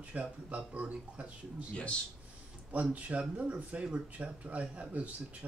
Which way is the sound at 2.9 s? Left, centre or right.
Right.